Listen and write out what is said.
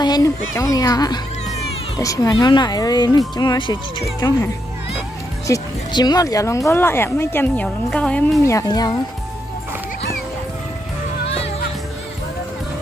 Hết nước của chúng đi nó. Tại sao mà nó nói rồi nước chúng nó sẽ chỉ chúng hả? Chỉ một giờ lòng có lại mấy trăm nhiều lòng cao em mới nhiều nhau.